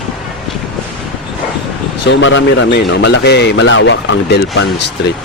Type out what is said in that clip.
So marami-rami, no? Malaki, malawak ang Delpan Street.